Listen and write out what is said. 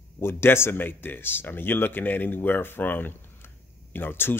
will decimate this. I mean, you're looking at anywhere from, you know, 2